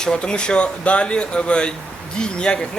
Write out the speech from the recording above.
Тому що далі дій ніяких не.